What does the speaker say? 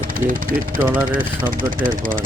একটি ট্রলারের শব্দ টের পাওয়া।